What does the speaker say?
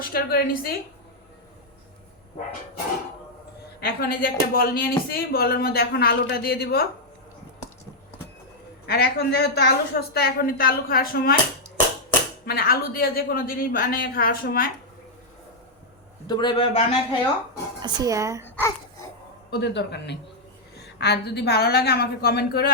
পরিষ্কার করে নিছি। এখন এই যে একটা বল নিয়ে নিছি, বলের মধ্যে এখন আলুটা দিয়ে দিব। আর এখন যেহেতু আলু সস্তা, এখনই তো আলু খাওয়ার সময়, মানে আলু দিয়ে যে কোনো জিনিস বানিয়ে খাওয়ার সময়। তোমরা এবার বানায় খাইও, আসিয়া। ওদের দরকার নেই। আর যদি ভালো লাগে আমাকে কমেন্ট করো।